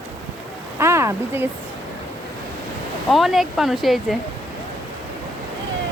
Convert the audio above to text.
ভিজে গেছি। অনেক মানুষ এই যে।